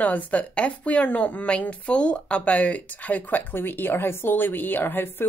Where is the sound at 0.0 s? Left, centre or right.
Left.